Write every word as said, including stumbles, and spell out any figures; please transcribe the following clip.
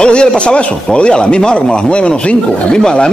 Todos los días le pasaba eso, todos los días, a la misma hora, como a las nueve menos cinco, a la misma, a la